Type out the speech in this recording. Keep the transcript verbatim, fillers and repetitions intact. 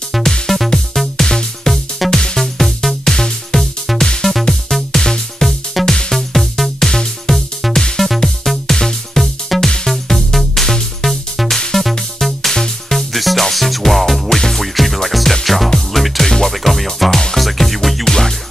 This style seems wild, way before you treat me like a stepchild. Let me tell you why they got me on file, cause I give you what you lack.